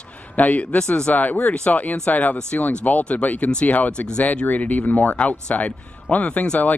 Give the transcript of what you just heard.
Now, this is, we already saw inside how the ceiling's vaulted, but you can see how it's exaggerated even more outside. One of the things I like